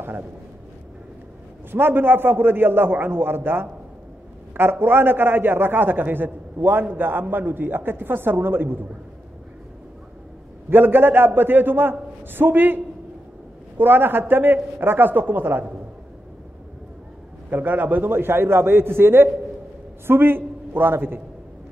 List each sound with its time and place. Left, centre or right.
1.7 s a man's voice: right
10.7 s a man's voice: right
17.5 s a man's voice: right